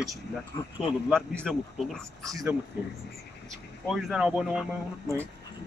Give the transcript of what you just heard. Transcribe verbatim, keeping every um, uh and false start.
Geçirirler, mutlu olurlar. Biz de mutlu oluruz, siz de mutlu olursunuz. O yüzden abone olmayı unutmayın.